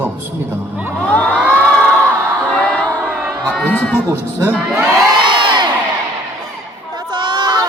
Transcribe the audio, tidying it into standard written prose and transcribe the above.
없습니다. 아, 연습하고 오셨어요?